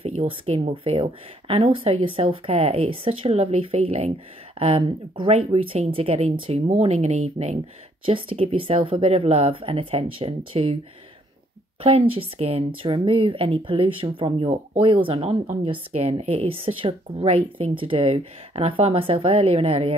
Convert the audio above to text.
Your skin will feel, and also your self-care. It is such a lovely feeling. Great routine to get into morning and evening, just to give yourself a bit of love and attention, to cleanse your skin, to remove any pollution from your oils and on your skin. It is such a great thing to do, and I find myself earlier and earlier.